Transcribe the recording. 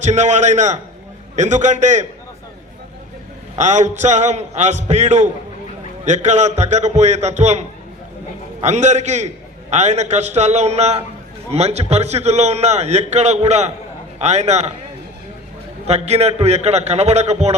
చిన్నవాడైనా, ఎందుకంటే ఆ ఉత్సాహం, ఆ స్పీడు ఎక్కడ తగ్గకపోయే తత్వం అందరికీ. ఆయన కష్టాల్లో ఉన్నా, మంచి పరిస్థితుల్లో ఉన్నా ఎక్కడ కూడా ఆయన తగ్గినట్టు ఎక్కడ కనబడకపోవడం.